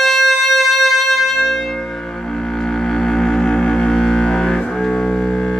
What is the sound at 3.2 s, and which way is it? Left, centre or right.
Music, centre.